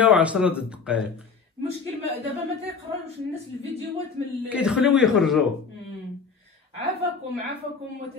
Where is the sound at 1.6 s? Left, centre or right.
Right.